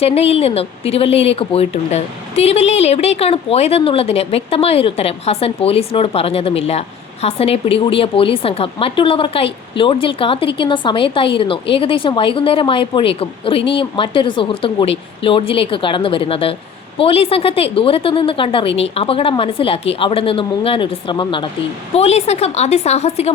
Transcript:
ചെന്നൈയിൽ നിന്നും തിരുവല്ലയിലേക്ക് പോയിട്ടുണ്ട്. തിരുവല്ലയിൽ എവിടേക്കാണ് പോയതെന്നുള്ളതിന് വ്യക്തമായൊരു ഉത്തരം ഹസൻ പോലീസിനോട് പറഞ്ഞതുമില്ല. ഹസനെ പിടികൂടിയ പോലീസ് സംഘം മറ്റുള്ളവർക്കായി ലോഡ്ജിൽ കാത്തിരിക്കുന്ന സമയത്തായിരുന്നു ഏകദേശം വൈകുന്നേരമായപ്പോഴേക്കും റിനിയും മറ്റൊരു സുഹൃത്തും കൂടി ലോഡ്ജിലേക്ക് കടന്നു വരുന്നത്. പോലീസ് സംഘത്തെ ദൂരത്തുനിന്ന് കണ്ട റിനി അപകടം മനസ്സിലാക്കി അവിടെ നിന്ന് മുങ്ങാനൊരു ശ്രമം നടത്തി. പോലീസ് സംഘം അതിസാഹസികമായി.